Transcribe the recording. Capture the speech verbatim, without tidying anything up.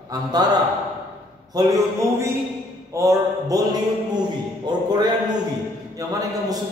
Antara Hollywood movie or Bollywood movie or Korean movie, yang mana yang kamu suka?